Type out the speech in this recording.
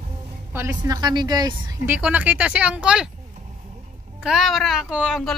Palis na kami, guys. Hindi ko nakita si Uncle. Kawara ako, Uncle.